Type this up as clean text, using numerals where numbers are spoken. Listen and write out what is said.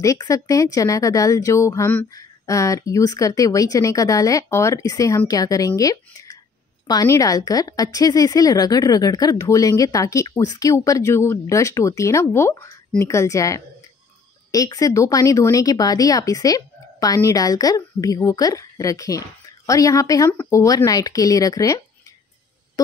देख सकते हैं चना का दाल जो हम यूज़ करते वही चने का दाल है। और इसे हम क्या करेंगे, पानी डालकर अच्छे से इसे रगड़ रगड़ कर धो लेंगे ताकि उसके ऊपर जो डस्ट होती है ना वो निकल जाए। 1 से 2 पानी धोने के बाद ही आप इसे पानी डालकर भिगो कर रखें। और यहाँ पे हम ओवरनाइट के लिए रख रहे हैं। तो